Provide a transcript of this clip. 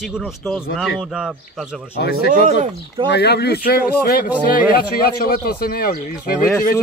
Sigurno što znamo da završimo. Ali se koliko najavljuju sve jače i jače leto se najavljuju i sve veće i veće.